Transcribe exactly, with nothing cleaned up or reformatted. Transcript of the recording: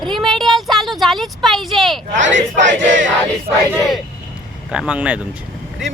Remedial चालू झालीच पाहिजे. काय मागणं आहे तुमची?